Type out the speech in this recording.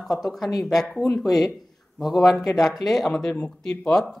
কতখানি ব্যাকুল হয়ে ভগবানকে ডাকলে আমাদের মুক্তির পথ।